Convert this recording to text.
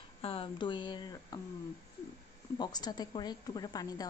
দইয়ের বক্সটাতে করে একটু করে পানি দেওয়া।